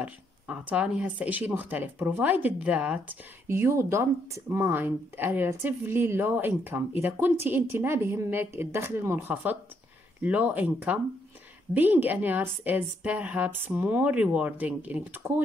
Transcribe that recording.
أعطاني هسه إشي مختلف. Provided that you don't mind a relatively low income، إذا كنت أنت ما بهمك الدخل المنخفض، low income، being a nurse is perhaps more rewarding، يعني تكون.